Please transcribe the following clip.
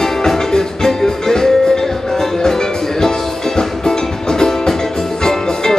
It's bigger than I'd ever guess. From the